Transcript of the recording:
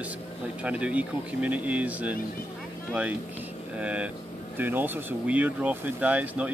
Just like trying to do eco communities and like doing all sorts of weird raw food diets, not